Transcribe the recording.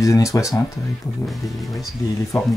Des années 60, à l'époque, c'est les Ford.